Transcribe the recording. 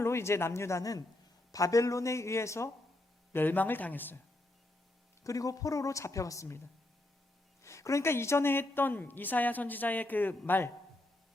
이제 남유다는 바벨론에 의해서 멸망을 당했어요. 그리고 포로로 잡혀갔습니다. 그러니까 이전에 했던 이사야 선지자의 그 말,